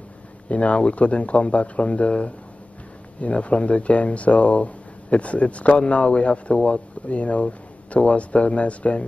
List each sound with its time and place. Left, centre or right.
0.5 s speech: left